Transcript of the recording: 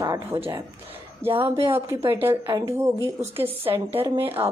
Start हो जाए। जहाँ पे आपकी पेटल एंड होगी उसके सेंटर में आप।